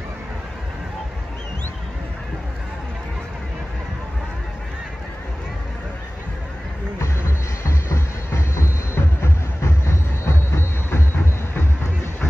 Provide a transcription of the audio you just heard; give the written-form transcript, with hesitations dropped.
(no speech)